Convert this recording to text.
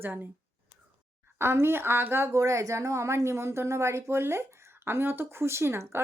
জানে। আমি আগা গোড়ায় জানো, আমার নিমন্ত্রণ বাড়ি পড়লে আমি অত খুশি না।